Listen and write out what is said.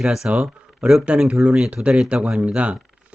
라서 어렵다는 결론에 도달했다고 합니다.